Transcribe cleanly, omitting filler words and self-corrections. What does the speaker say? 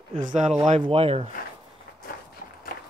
Is that a live wire?